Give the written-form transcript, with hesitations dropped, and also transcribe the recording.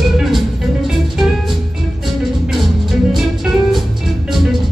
(no speech)